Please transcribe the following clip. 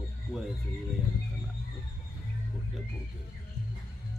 Puede seguir ella en el canal, pues. ¿Por qué? Porque